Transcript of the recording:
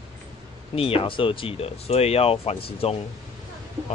逆牙设计的，所以要反时钟。